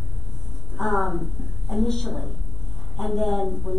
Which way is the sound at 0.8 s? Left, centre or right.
Centre.